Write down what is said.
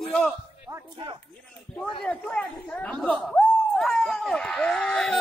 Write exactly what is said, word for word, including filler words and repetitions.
Two zero two.